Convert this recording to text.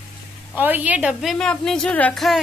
और ये डब्बे में आपने जो रखा है।